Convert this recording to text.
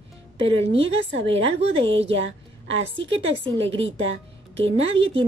Pero él niega saber algo de ella, así que Taksin le grita que nadie tiene